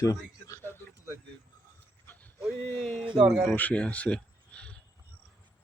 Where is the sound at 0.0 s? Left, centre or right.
Left.